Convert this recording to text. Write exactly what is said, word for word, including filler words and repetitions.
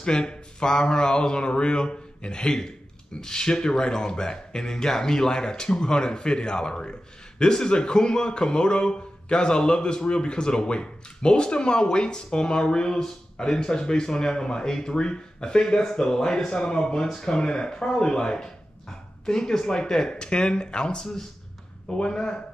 Spent five hundred dollars on a reel and hated it and shipped it right on back and then got me like a two hundred fifty dollar reel. This is a Kuma Komodo. Guys, I love this reel because of the weight. Most of my weights on my reels, I didn't touch base on that on my A three. I think that's the lightest out of my bunch, coming in at probably like, I think it's like that ten ounces or whatnot.